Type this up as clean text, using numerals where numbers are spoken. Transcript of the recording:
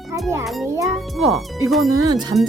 다리 아니야? 우와, 이거는 잠.